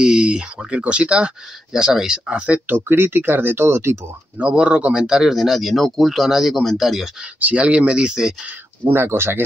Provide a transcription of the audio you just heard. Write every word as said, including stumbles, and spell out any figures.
Y cualquier cosita, ya sabéis, acepto críticas de todo tipo. No borro comentarios de nadie, no oculto a nadie comentarios. Si alguien me dice una cosa que